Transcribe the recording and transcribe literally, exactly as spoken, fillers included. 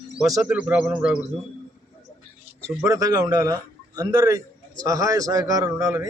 వసతులు ప్రాబ్లం రాకూడదు, శుభ్రతగా ఉండాలా, అందరి సహాయ సహకారాలు ఉండాలని.